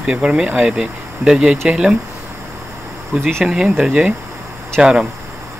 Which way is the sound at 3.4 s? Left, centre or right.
Centre.